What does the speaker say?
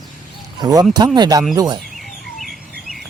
รวมทั้งไอ้ดำด้วย